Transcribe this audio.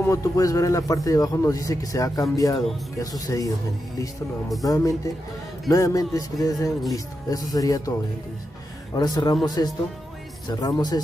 Como tú puedes ver en la parte de abajo nos dice que se ha cambiado, que ha sucedido, gente. Listo, lo vamos nuevamente, si ustedes ven, listo. Eso sería todo, gente. Ahora cerramos esto,